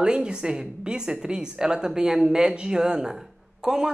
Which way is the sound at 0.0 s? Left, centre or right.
Centre.